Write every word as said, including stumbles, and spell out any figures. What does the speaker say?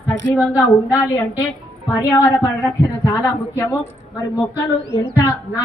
సజీవంగా ఉండాలి అంటే పర్యావరణ పరిరక్షణ చాలా ముఖ్యము. మరి మొక్కలు ఎంత.